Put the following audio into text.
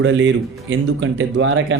లేరు. ఎందుకంటే ద్వారకా.